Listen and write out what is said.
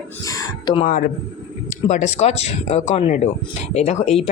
তোমার butterscotch Cornetto. এই দেখো এই।